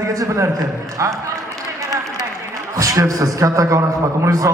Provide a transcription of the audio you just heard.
Bilar ekan. Ha? Xush kelibsiz. Kattakon rahmat. Umringiz.